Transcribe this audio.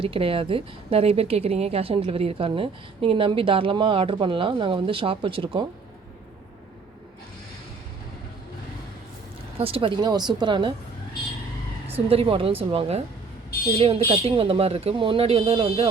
கிடையாது. நிறைய பேர் கேட்குறீங்க cash on delivery இருக்கான்னு. நீங்கள் நம்பி தாராளமாக ஆர்டர் பண்ணலாம். நாங்கள் வந்து ஷாப் வச்சுருக்கோம். ஃபஸ்ட்டு பார்த்தீங்கன்னா ஒரு சூப்பரான சுந்தரி மாடல்னு சொல்லுவாங்க. இதுலேயே வந்து கட்டிங் வந்த மாதிரி இருக்குது. முன்னாடி வந்து அதில் வந்து.